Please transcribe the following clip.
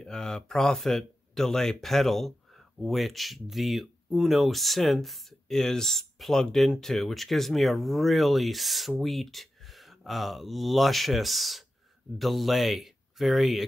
Prophet delay pedal, which the UNO synth is plugged into, which gives me a really sweet, luscious delay, very